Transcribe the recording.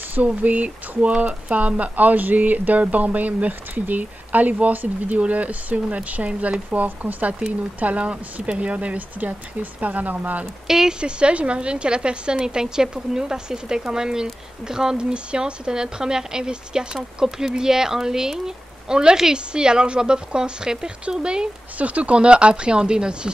Sauvé trois femmes âgées d'un bambin meurtrier. Allez voir cette vidéo-là sur notre chaîne, vous allez pouvoir constater nos talents supérieurs d'investigatrices paranormales. Et c'est ça, j'imagine que la personne est inquiète pour nous parce que c'était quand même une grande mission. C'était notre première investigation qu'on publiait en ligne. On l'a réussi, alors je vois pas pourquoi on serait perturbé. Surtout qu'on a appréhendé notre